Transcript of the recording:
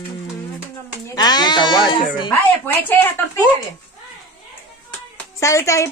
Ah, sí. Vaya, pues eche esa tortilla, bien. Salud ahí.